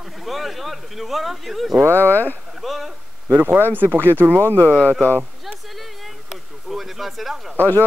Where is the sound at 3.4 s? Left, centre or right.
Right.